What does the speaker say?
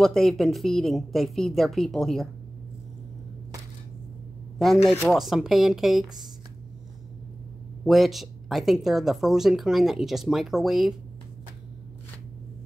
What they've been feeding. They feed their people here. Then they brought some pancakes, which I think they're the frozen kind that you just microwave.